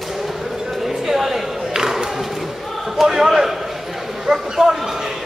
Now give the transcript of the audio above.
Let's go, Ale. The body, Ale. Work the body.